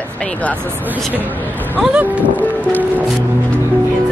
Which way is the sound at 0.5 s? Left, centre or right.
Right.